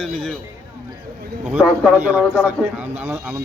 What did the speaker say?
নিজে টস করার জন্য অনুরোধ জানাচ্ছি। আনন্দ।